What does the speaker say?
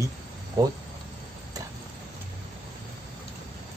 Kodam.